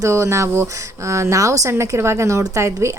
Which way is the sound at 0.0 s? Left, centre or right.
Right.